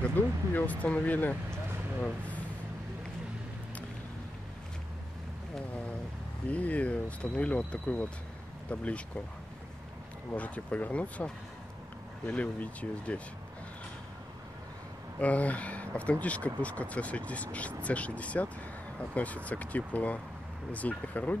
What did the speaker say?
Году ее установили. И установили вот такую вот табличку. Можете повернуться или увидеть ее здесь. Автоматическая пушка С-60 относится к типу зенитных орудий.